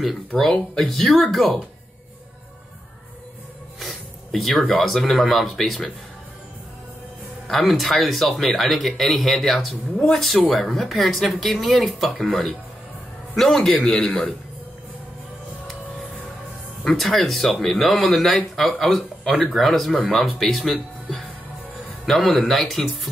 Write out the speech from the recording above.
Bro. A year ago. A year ago, I was living in my mom's basement. I'm entirely self-made. I didn't get any handouts whatsoever. My parents never gave me any fucking money. No one gave me any money. I'm entirely self-made. Now I'm on the ninth. I was underground. I was in my mom's basement. Now I'm on the 19th floor.